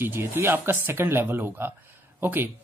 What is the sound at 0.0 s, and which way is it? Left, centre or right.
A man's voice, right.